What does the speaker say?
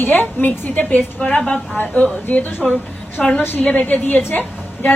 যে মিক্সিতে পেস্ট করা বা যেহেতু স্বর্ণ শিলে বেটে দিয়েছে।